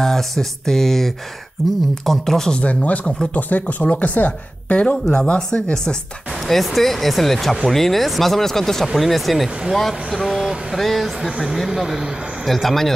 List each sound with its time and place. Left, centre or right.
0.0 s speech: centre
2.6 s speech: left
6.4 s speech: centre